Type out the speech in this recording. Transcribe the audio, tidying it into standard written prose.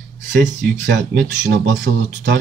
Ses yükseltme tuşuna basılı tutar.